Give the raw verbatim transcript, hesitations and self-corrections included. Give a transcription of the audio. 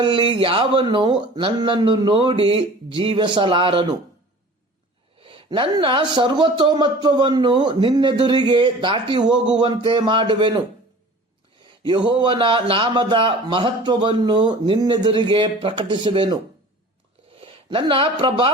ಯಾವನು ನನ್ನನ್ನು ನೋಡಿ ಜೀವಿಸಲಾರನು. ನನ್ನ ಸರ್ವತೋಮತ್ವವನ್ನು ನಿನ್ನೆದುರಿಗೆ ದಾಟಿ ಹೋಗುವಂತೆ ಮಾಡುವೆನು. ಯೆಹೋವನ ನಾಮದ ಮಹತ್ವವನ್ನು ನಿನ್ನೆದುರಿಗೆ ಪ್ರಕಟಿಸುವೆನು. ನನ್ನ ಪ್ರಭಾವ.